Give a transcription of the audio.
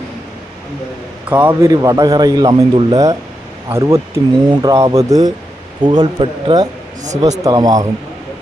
காவிரி வடகரையில் அமைந்துள்ள 63வது புகழ்பெற்ற சிவஸ்தலமாகும்.